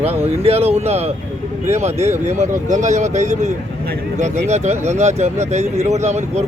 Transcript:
ఇండియాలో ఉన్న ప్రేమ ఏమంటారు, గంగా జమున తహజీబ్, గంగా జమున తహజీబ్ ఇరవడదామని కోరు.